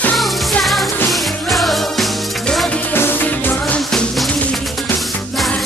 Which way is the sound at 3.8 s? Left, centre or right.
Centre.